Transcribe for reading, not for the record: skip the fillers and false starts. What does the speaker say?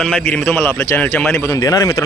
माहिती मी तुम्हाला आपल्या चॅनलच्या माध्यमातून देणार आहे मित्रांनो.